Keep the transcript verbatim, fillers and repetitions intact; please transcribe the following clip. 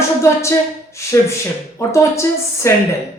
শব্দ হচ্ছে শেবশেব, অর্থ হচ্ছে স্যান্ডেল।